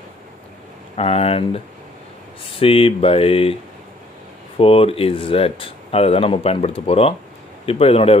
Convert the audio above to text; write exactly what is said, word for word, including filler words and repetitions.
and C by four Z அதை தான் நம்ம பயன்படுத்த போகிறோம். இப்போ இதனுடைய.